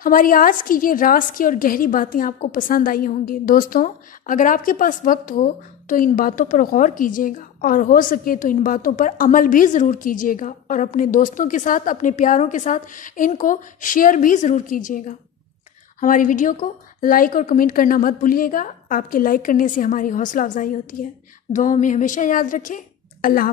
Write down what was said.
हमारी आज की ये राज की और गहरी बातें आपको पसंद आई होंगी। दोस्तों, अगर आपके पास वक्त हो तो इन बातों पर गौर कीजिएगा और हो सके तो इन बातों पर अमल भी ज़रूर कीजिएगा और अपने दोस्तों के साथ, अपने प्यारों के साथ इनको शेयर भी ज़रूर कीजिएगा। हमारी वीडियो को लाइक और कमेंट करना मत भूलिएगा। आपके लाइक करने से हमारी हौसला अफजाई होती है। दुआओं में हमेशा याद रखें। अल्लाह।